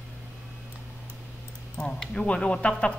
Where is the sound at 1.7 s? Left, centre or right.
Centre.